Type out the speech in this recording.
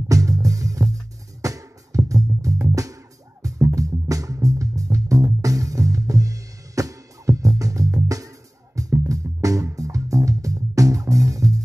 (no speech)